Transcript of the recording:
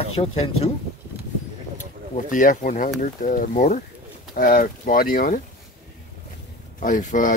Axial 10-2 with the F100 motor body on it. I've